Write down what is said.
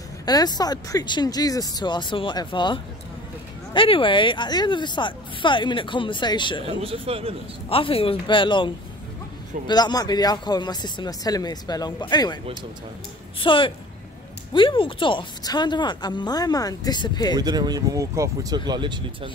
And then started preaching Jesus to us and whatever. Anyway, at the end of this like 30-minute conversation. Was it 30 minutes? I think it was bare long. Probably. But that might be the alcohol in my system that's telling me it's bare long. But anyway. Waste of time. So we walked off, turned around, and my man disappeared. We didn't even walk off. We took like literally 10.